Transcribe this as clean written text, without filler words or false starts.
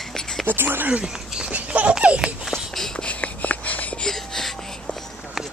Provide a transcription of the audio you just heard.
Let's run, hurry.